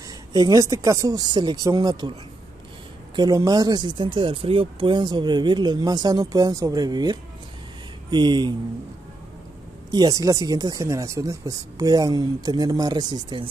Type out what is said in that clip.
En este caso, selección natural. Que los más resistentes al frío puedan sobrevivir, los más sanos puedan sobrevivir y así las siguientes generaciones pues puedan tener más resistencia.